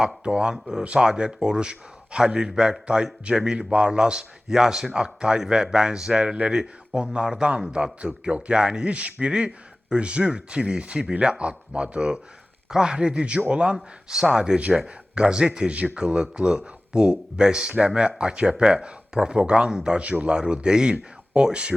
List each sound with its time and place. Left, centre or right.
0.3 s a man's voice: right
20.0 s a man's voice: right